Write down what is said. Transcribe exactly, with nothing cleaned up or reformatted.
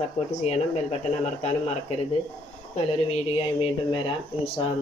Support ചെയ്യണം. Bell button അമർത്താനും മറക്കരുത്. നല്ലൊരു വീഡിയോ ആയി വീണ്ടും വരാം ഇൻഷാ.